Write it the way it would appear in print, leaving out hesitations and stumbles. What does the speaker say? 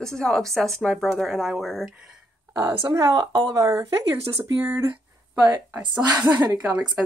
This is how obsessed my brother and I were. Somehow all of our figures disappeared, but I still have the minicomics.